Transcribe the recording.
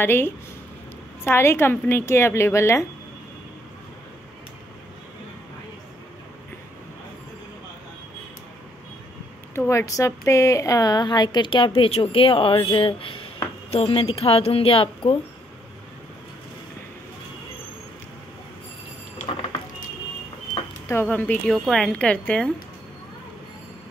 सारे कंपनी के अवेलेबल है। तो व्हाट्सएप पे हाई करके आप भेजोगे और तो मैं दिखा दूँगी आपको। तो अब हम वीडियो को एंड करते हैं।